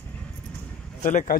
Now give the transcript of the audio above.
Tele.